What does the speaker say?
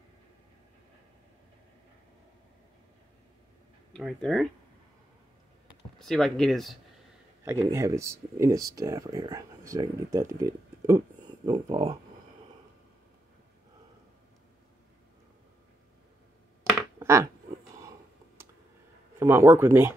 Right there. See if I can get his, I can have his in his staff right here. See if I can get that to get, oh, don't fall. Ah. Come on, work with me.